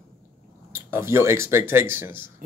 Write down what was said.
Of your expectations.